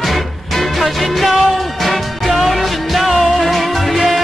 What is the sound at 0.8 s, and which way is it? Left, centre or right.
Music, centre.